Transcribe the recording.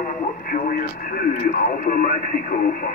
Juliet 2, Alpha Mexico.